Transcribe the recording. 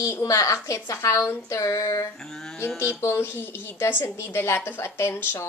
Umaakyat sa counter. Yung tipong he doesn't need a lot of attention.